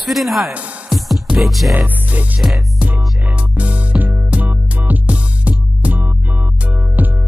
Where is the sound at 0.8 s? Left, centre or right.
Centre.